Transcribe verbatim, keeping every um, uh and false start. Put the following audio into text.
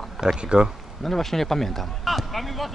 Jakiego? No, no właśnie nie pamiętam.